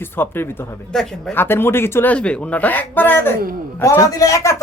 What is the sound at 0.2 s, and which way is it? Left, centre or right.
Speech, left.